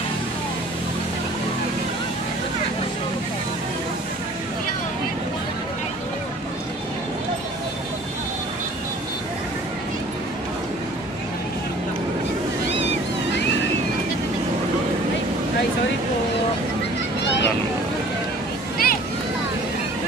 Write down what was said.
Ay, sorry po.